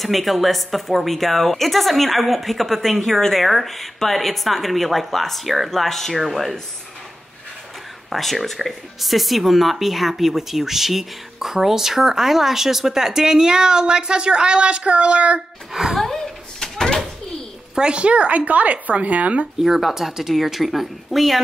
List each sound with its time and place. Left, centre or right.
0.0 s a woman's voice: centre
8.1 s speech: centre; by 15.4 s right
15.7 s speech: centre
16.0 s a sound: centre
17.7 s speech: centre
19.6 s a woman's voice: centre